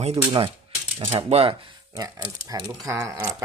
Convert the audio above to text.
ให้ดูหน่อยนะครับ ว่าเนี่ยแผ่นลูกค้า